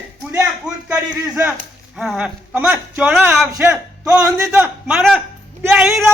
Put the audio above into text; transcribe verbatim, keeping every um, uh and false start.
કુદે કૂદ કરી રહી છે. હા હા, અમાર ચોણા આવશે તો હંધી તો મારે બેહી.